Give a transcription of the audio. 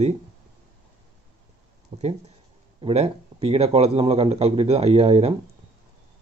Okay, ഇവിടെ പിയുടെ കോളത്തിൽ നമ്മൾ കാൽക്കുലേറ്റ് ചെയ്തത് 5000.